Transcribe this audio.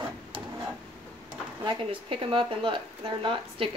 And I can just pick them up and look, they're not sticking.